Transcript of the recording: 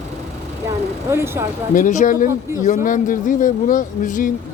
Yani öyle şarkılar. TikTok'ta Menajerlerin patlıyorsa- yönlendirdiği ve buna müziğin